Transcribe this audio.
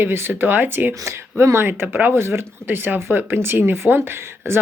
Ситуації ви маєте право звернутися в пенсійний фонд за